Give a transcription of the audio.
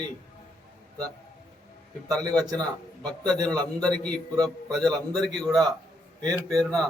తరలి వచ్చిన భక్తజనులందరికీ, పుర ప్రజలందరికీ కూడా పేరు పేరున.